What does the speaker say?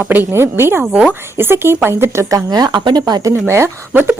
அப்படின்னு வீராவும் இசக்கியும் பயந்துட்டு இருக்காங்க. அப்படின்னு பார்த்து நம்ம முத்து.